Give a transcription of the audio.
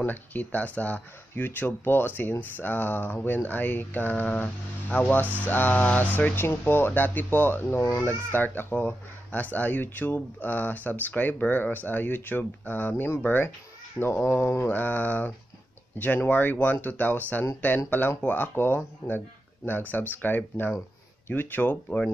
Nakikita sa YouTube po since when I was searching po dati po nung nag-start ako as a YouTube subscriber or as a YouTube member noong January 1, 2010 pa lang po ako nag-subscribe ng YouTube or.